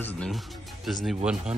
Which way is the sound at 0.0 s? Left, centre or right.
Centre.